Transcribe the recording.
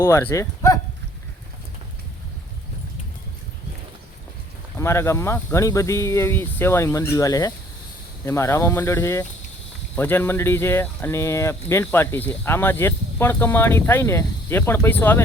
ગોવાર છે. અમારા ગામમાં ઘણી બધી એવી સેવાની મંડળીઓ હાલે છે. એમાં રામા મંડળ છે, ભજન મંડળી છે અને બેન્ડ પાર્ટી છે. આમાં જે પણ કમાણી થાય ને, જે પણ પૈસો આવે.